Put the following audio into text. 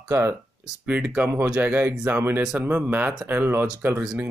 आपका स्पीड कम हो जाएगा एग्जामिनेशन में math and logical reasoning.